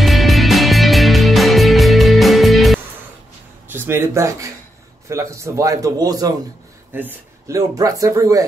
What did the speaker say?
Just made it back. I feel like I've survived the war zone. There's little brats everywhere.